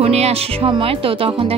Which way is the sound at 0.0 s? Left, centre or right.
Right.